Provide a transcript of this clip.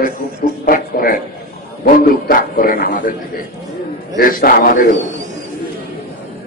খুব ফুটপাট করেন, বন্দুক তাক করেন আমাদের দিকে, দেশটা আমাদেরও।